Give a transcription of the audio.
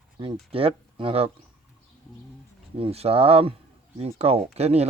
วิ่ง7นะครับ วิ่ง3วิ่ง9แค่นี้